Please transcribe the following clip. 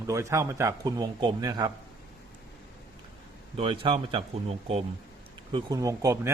โดยเช่ามาจากคุณวงกลมเนี่ยครับ โดยเช่ามาจากคุณวงกลม คือคุณวงกลมเนี้ย